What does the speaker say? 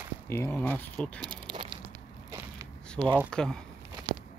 И у нас тут свалка.